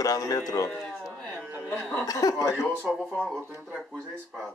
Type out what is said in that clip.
No metrô. É isso mesmo, tá vendo? Ó, eu só vou falar, eu tô entre a cruz e a espada.